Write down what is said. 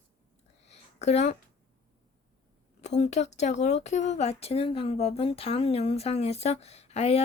그럼 본격적으로 큐브 맞추는 방법은 다음 영상에서 알려.